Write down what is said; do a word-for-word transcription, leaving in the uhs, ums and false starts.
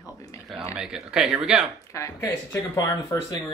Help you make it. Okay, I'll make it. Okay, here we go. Okay. Okay, so chicken parm, the first thing we're